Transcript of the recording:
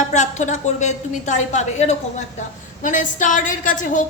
প্রার্থনা করবে তুমি তাই পাবে, এরকম একটা, মানে স্টারের কাছে হোপ।